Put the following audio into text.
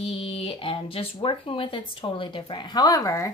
and just working with it's totally different. However,